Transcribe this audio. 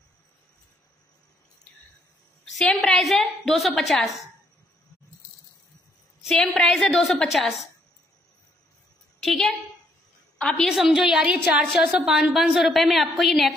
Same price है 250, same price है 250, ठीक है। आप ये समझो यार, ये 400-400 500-500 रुपए में आपको ये नेक।